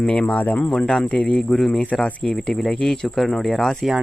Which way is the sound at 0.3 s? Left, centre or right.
Left.